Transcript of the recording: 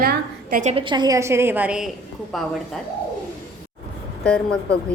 मला त्याच्यापेक्षा हे असे देव्हारे खूप आवडतात. तर मग बघूया.